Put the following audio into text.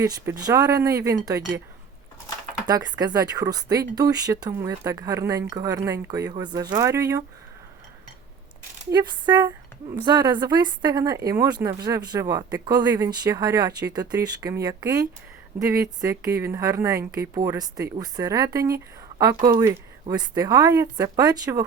Більш піджарений, він тоді, так сказати, хрустить дужче, тому я так гарненько-гарненько його зажарюю. І все, зараз вистигне і можна вже вживати. Коли він ще гарячий, то трішки м'який. Дивіться, який він гарненький, пористий усередині. А коли вистигає, це печиво.